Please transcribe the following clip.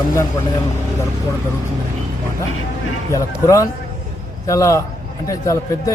రంజాన్ పండుగను జరుపుకోవడం జరుగుతుంది అన్నమాట. ఇలా ఖురాన్ చాలా అంటే చాలా పెద్ద.